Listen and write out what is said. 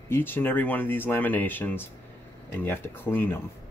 Each and every one of these laminations, and you have to clean them.